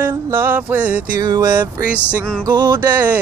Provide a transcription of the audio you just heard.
In love with you every single day.